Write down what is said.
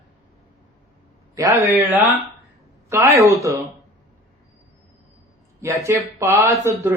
त्यावेळेला काय होतं याचे पाच.